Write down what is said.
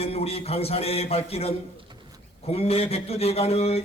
우리 강산의 발길은 국내 백두대간의